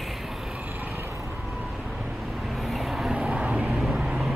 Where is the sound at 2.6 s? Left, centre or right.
Centre.